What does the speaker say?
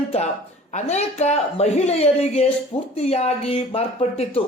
ಅನೇಕ ಮಹಿಳೆಯರಿಗೆ ಸ್ಫೂರ್ತಿಯಾಗಿ ಮಾರ್ಪಟ್ಟಿತು.